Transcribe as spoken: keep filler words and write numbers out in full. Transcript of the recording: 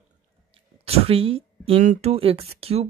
Three into x cube.